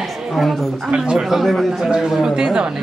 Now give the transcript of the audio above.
हुन्छ हुन्छ। अब खोल्दै चढाएको। त्यही त।